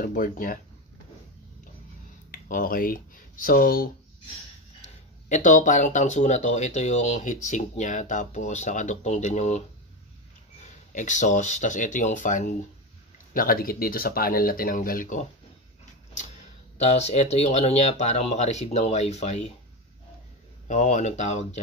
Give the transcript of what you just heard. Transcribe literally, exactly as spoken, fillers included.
Motherboard niya. Okay. So, ito parang tanso na to. Ito yung heatsink niya. Tapos, nakaduktong din yung exhaust. Tapos, ito yung fan. Nakadikit dito sa panel na tinanggal ko. Tapos, ito yung ano niya, parang makareceive ng wifi. Oo, anong tawag dyan?